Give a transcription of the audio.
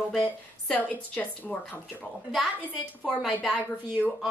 bit, so it's just more comfortable. That is it for my bag review.